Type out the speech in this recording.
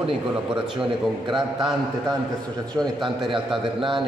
In collaborazione con tante, tante associazioni e tante realtà ternane.